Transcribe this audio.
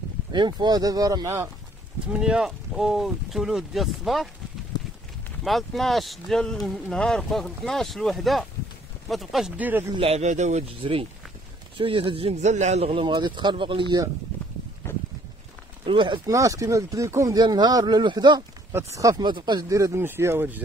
Une fois دابا راه مع 8 وثلث ديال الصباح، مع 12 ديال النهار، 12 الوحدة ما تبقاش دير هاد اللعب هذا وهاد الجري. شوية تجي مزلعه الغلم غادي تخربق ليا. الواحد 12 كما قلت لكم ديال النهار ولا الوحدة غتسخف، ما تبقاش دير هاد المشية وهاد الجري.